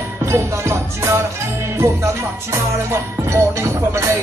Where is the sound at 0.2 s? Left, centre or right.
Right.